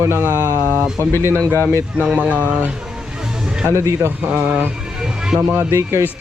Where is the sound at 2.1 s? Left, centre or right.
Right.